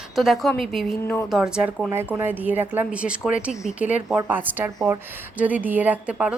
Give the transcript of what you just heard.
তো দেখো আমি বিভিন্ন দরজার কোনায় কোনায় দিয়ে রাখলাম, বিশেষ করে ঠিক বিকেলের পর 5টার পর যদি দিয়ে রাখতে পারো।